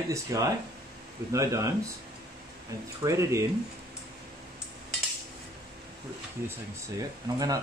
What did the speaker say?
This guy with no domes and thread it in. Put it here so you can see it. And I'm going to